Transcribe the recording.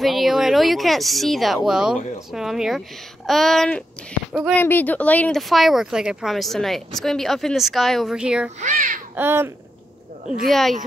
Video. I know you can't see that well, so I'm here. We're going to be lighting the firework like I promised tonight. It's going to be up in the sky over here. Yeah, you can.